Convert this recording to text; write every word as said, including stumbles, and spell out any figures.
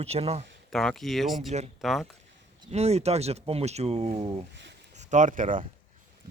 Включено. Так, є. Тумблер. Так. Ну и также с помощью стартера.